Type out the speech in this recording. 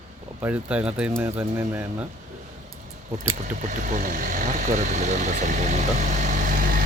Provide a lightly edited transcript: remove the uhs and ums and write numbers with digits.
പഴുത്ത അതിനകത്ത് നിന്ന് തന്നെ നിന്ന് പൊട്ടി പൊട്ടി പൊട്ടി പോകുന്നുണ്ട്. ആർക്കും അറിയത്തില്ല ഇതെന്താ സംഭവം കേട്ടോ.